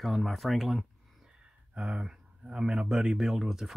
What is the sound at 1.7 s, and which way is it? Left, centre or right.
Speech, centre.